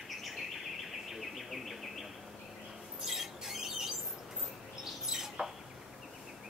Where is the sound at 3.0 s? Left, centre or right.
Centre.